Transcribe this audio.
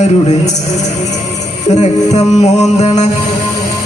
രക്തം മോന്തണ.